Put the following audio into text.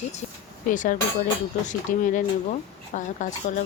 Pressure কুকারে দুটো city মেরে নেব। কাঁচকলা।